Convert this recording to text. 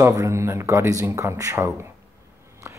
Sovereign and God is in control.